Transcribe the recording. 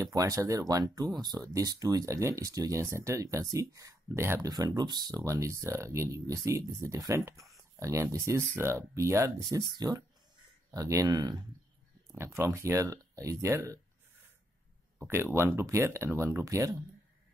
Points are there, 1 2. So this 2 is again stereogenic center. You can see they have different groups. So one is again you can see this is different. Again this is Br, this is your, again from here is there, okay, one group here and one group here.